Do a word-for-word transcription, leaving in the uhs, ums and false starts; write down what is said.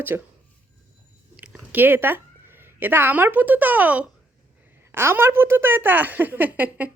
কে এটা? এটা আমার পুতু তো, আমার পুতু তো এটা।